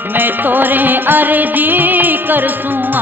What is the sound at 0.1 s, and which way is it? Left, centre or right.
Music, right.